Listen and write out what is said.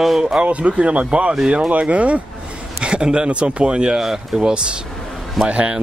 So I was looking at my body and I'm like, huh? And then at some point, yeah, it was my hand.